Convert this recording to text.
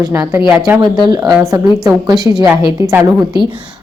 तर याच्याबद्दल सगळी चौकशी जी आहे ती चालू होती.